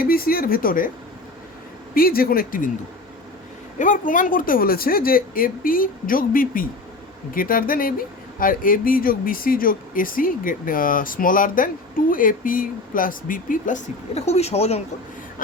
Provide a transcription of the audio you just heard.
ABC এর ভেতরে P যে কোনো একটি বিন্দু। এবার প্রমাণ করতে বলেছে যে এপি যোগ BP greater than AB আর এবি যোগ বিসি যোগ AC smaller than 2 AP plus BP plus CP। এটা খুবই সহজ অঙ্ক।